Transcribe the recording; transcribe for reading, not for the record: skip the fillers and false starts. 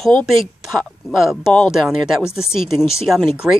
Whole big ball down there, that was the seedling. You see how many great